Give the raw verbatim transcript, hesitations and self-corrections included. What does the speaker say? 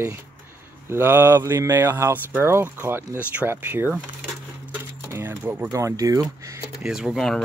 A lovely male house sparrow caught in this trap here. And what we're going to do is we're going to